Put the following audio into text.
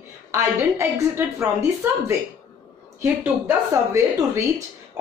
I didn't exited from the subway. He took the subway to reach.